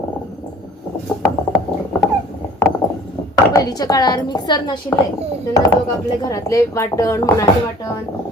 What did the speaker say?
पयलींच्या काळार मिक्सर नाशिल्ले तेन्ना लोक आपले घरांतले वांटण, हुमणाचें वांटण.